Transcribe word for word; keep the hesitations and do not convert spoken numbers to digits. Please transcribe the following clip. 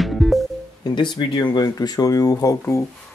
In this video I'm going to show you how to